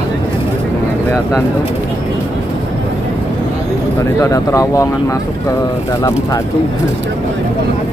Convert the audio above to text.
Nah, kelihatan tuh. Dan itu ada terowongan masuk ke dalam batu.